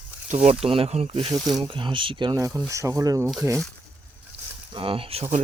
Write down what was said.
তো বর্তমানে এখন কৃষকের মুখে হাসি, কারণ এখন সকলের মুখে সকলের।